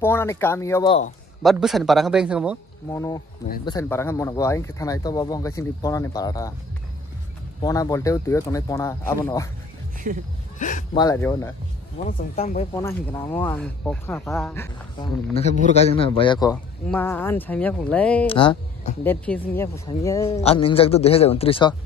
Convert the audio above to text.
Ponani kami obo. But bwsani para khe beng sengmo? Mono. Bwsani para khe mono bo ayang khe thanai to bo hwnkhe chini ponani para ta. Pona bolte tuyo tongnai pona abono. Malai rio na. Bono chwng tam bai pona hinkhe namo ang pok kha ta. Nang khe buphuru kaijak na baya ko? Ma an samya ko le. Ha? Date fix wngya ko samya. An ningjak do 2029 o.